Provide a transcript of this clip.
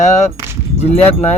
जिल्ह्यात नाही.